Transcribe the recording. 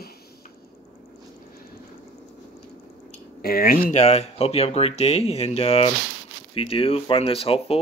And I hope you have a great day, and if you do find this helpful,